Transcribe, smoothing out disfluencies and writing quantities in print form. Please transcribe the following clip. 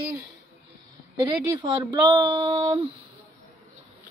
Ready for bloom.